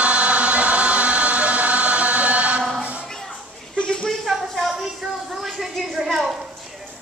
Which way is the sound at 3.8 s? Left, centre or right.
Centre.